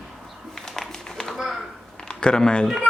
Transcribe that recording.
Карамель.